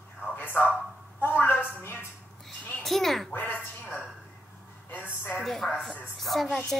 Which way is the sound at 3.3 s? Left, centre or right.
Left.